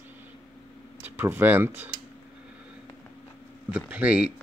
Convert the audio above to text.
to prevent the plate